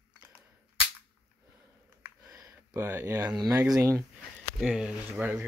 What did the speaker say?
But yeah, and the magazine is right over here.